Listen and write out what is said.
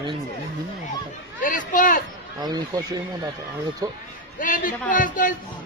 Він не може так. Через пас! Але він хоче йому дати. Але то Демік, пас дай!